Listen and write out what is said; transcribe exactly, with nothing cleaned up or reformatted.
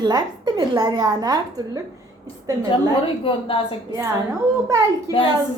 İstemediler yani her türlü istemediler. Canım oraya göndersek biz Yani o belki biraz.